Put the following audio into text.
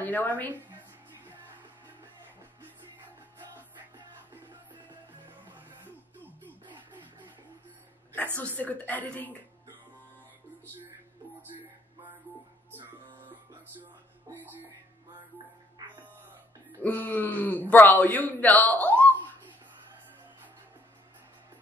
You know what I mean? That's so sick with the editing. Bro, you know.